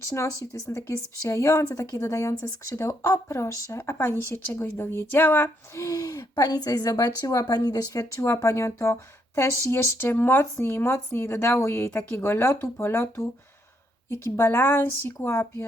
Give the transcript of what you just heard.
Okoliczności, to są takie sprzyjające, takie dodające skrzydeł. O proszę, a pani się czegoś dowiedziała, pani coś zobaczyła, pani doświadczyła, panią to też jeszcze mocniej, mocniej dodało jej takiego lotu, polotu. Jaki balansik łapie.